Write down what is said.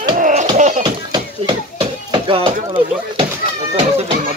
Gago ko na ba? Ito kasi.